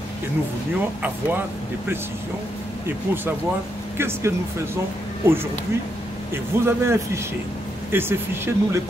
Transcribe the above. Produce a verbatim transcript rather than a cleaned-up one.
Et nous voulions avoir des précisions et pour savoir qu'est-ce que nous faisons aujourd'hui. Et vous avez un fichier. Et ces fichiers, nous les